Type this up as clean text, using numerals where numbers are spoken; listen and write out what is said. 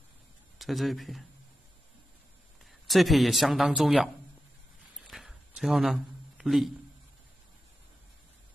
在这一撇，这撇也相当重要。最后呢，立。